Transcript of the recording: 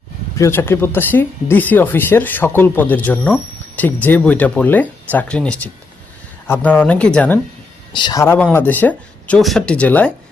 প্রিয় চাকরি প্রত্যাশী, ডিসি অফিসের সকল পদের জন্য ঠিক যে বইটা পড়লে চাকরি নিশ্চিত। আপনারা অনেকেই জানেন, সারা বাংলাদেশে 64 জেলায়।